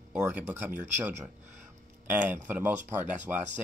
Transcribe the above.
Or it can become your children. And for the most part, that's why I said.